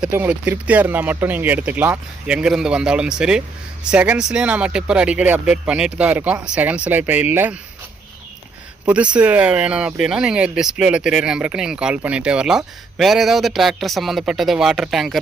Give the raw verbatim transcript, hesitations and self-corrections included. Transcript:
உங்களுக்கு திருப்தியாக இருந்தால் மட்டும் நீங்கள் எடுத்துக்கலாம், எங்கேருந்து வந்தாலும் சரி. செகண்ட்ஸ்லேயும் நம்ம டிப்பர் அடிக்கடி அப்டேட் பண்ணிட்டு தான் இருக்கோம். செகண்ட்ஸில் இப்போ இல்லை. புதுசு வேணும் அப்படின்னா நீங்கள் டிஸ்பிளேல தெரியிற நம்பருக்கு நீங்கள் கால் பண்ணிகிட்டே வரலாம். வேறு ஏதாவது டிராக்டர் சம்மந்தப்பட்டது, வாட்டர் டேங்கர்.